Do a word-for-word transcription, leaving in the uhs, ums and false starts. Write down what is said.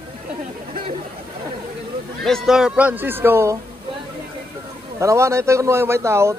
Mister Francisco. Tanawa na ito yung white out.